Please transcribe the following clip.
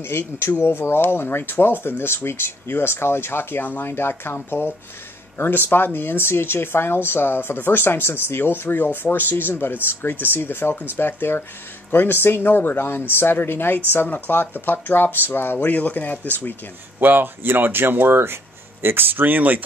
8-2 overall and ranked 12th in this week's USCollegeHockeyOnline.com poll. Earned a spot in the NCHA Finals for the first time since the 03-04 season, but it's great to see the Falcons back there. Going to St. Norbert on Saturday night, 7 o'clock, the puck drops. What are you looking at this weekend? Well, you know, Jim, we're extremely